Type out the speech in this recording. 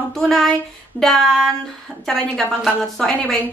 Tunai dan caranya gampang banget. So anyway,